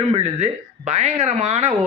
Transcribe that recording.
பொழுது பயங்கரமான.